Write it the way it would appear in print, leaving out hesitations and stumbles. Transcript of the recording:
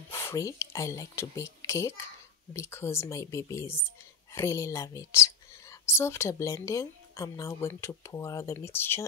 Free, I like to bake cake because my babies really love it. So after blending, I'm now going to pour the mixture.